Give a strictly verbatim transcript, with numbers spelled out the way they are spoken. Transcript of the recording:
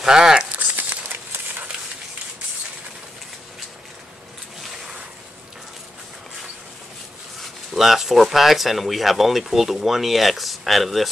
Packs. Last four packs, and we have only pulled one E X out of this.